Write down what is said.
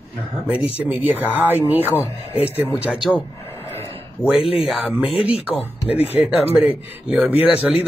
Me dice mi vieja, ay, mi hijo, este muchacho huele a médico. Le dije, hombre, le hubiera olido.